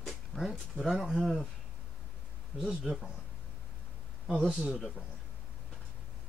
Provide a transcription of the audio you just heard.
Right? But I don't have... Is this a different one? Oh, this is a different one.